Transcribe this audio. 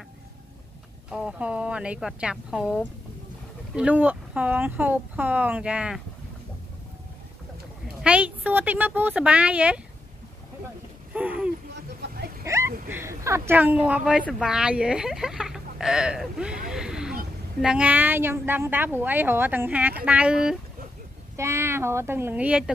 អូហូអានេះគាត់ចាប់ហូបលក់ផងហូបផងចាហើយសួរតិចមកពូសបាយហ៎អត់ចង់ងាប់ហើយសបាយហ៎ហ្នឹងហើយខ្ញុំដឹងតាព្រោះអីរកទាំងហាក្តៅចារកទាំងល្ងាច។